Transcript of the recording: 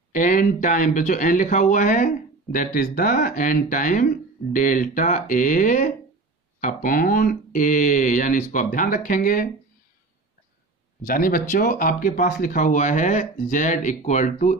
N time, बच्चों N लिखा हुआ है, that is the n time delta A upon A, यानी इसको आप ध्यान रखेंगे। यानी बच्चों आपके पास लिखा हुआ है z equal to